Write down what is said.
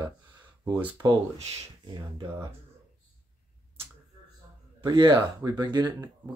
who was Polish. And but yeah, we've been getting.